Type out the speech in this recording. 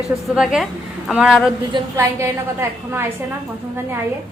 সুস্থ থাকে। আমার আরো দুজন ক্লায়েন্ট আইনার কথা এখনো আইসে না, কোন সময় জানি আইয়ে।